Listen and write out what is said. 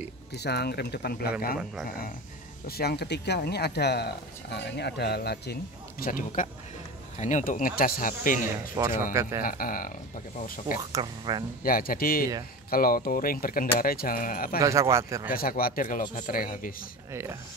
Bisa ngerem depan belakang. Ngerem depan belakang. Terus yang ketiga ini ada lacin bisa dibuka. Nah, ini untuk ngecas HP nih ya. Power socket ya. Pakai power socket. Wah, keren. Ya, jadi kalau touring berkendara jangan apa nggak usah khawatir. Nggak usah khawatir kalau baterai habis. Iya.